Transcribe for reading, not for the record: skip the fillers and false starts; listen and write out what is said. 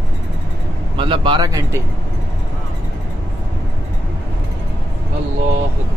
मतलब 12 घंटे। अल्लाह।